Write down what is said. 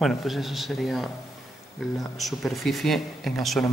Bueno, pues esa sería la superficie en